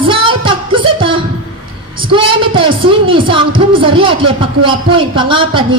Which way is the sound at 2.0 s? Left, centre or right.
Centre.